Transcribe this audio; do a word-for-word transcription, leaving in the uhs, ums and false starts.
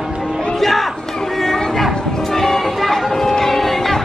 Yeah!